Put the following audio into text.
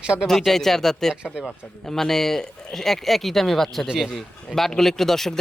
দুইটাই চার দাঁতের, একসাথে বাচ্চা দিবে, মানে একই টাইমে বাচ্চা দেবে। বাটগুলো একটু দর্শক।